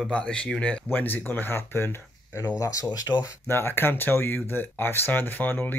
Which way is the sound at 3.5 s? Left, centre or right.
Left.